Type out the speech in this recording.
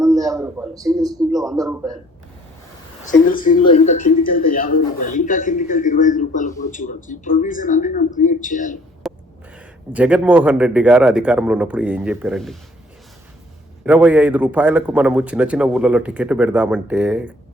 250 రూపాయలు, సింగిల్ స్క్రీన్లో 100 రూపాయలు, సింగిల్ స్క్రీన్లో ఇంకా కిందికి వెళ్తే 50 రూపాయలు, ఇంకా కిందికి వెళ్తే 25 రూపాయలు కూడా చూడొచ్చు. ఈ ప్రొవిజన్ అన్ని మేము క్రియేట్ చేయాలి. జగన్మోహన్ రెడ్డి గారు అధికారంలో ఉన్నప్పుడు ఏం చెప్పారండి? 25 రూపాయలకు మనము చిన్న చిన్న ఊర్లలో టికెట్ పెడదామంటే.